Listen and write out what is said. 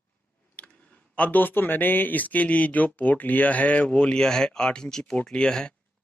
अब दोस्तों मैंने इसके लिए जो पोर्ट लिया है वो लिया है 8 इंची पोर्ट लिया है।